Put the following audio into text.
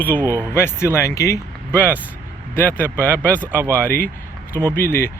Кузову весь ціленький, без ДТП, без аварій. Автомобілі.